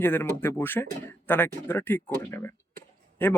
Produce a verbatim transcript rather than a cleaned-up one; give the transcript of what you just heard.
নিজেদের মধ্যে বসে তারা কিন্তু ঠিক করে নেবে। এবং।